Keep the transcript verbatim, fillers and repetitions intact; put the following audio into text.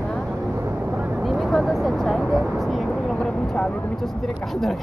Dimmi quando si accende. Sì, anche perché non vorrei bruciarmi, comincio a sentire caldo, ragazzi.